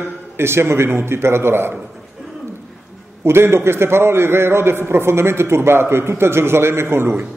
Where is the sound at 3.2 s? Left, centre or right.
Right.